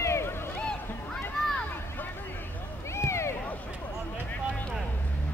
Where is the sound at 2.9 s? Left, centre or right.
Left.